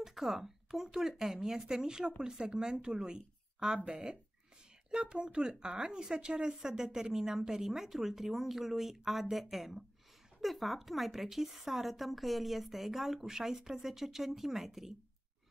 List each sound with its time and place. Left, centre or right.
0.0 s a woman's voice: centre